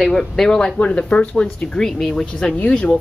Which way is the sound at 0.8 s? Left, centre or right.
Left.